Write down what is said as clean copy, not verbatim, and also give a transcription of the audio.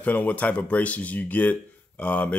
Depending on what type of braces you get,